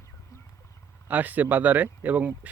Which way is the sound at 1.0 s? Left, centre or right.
Right.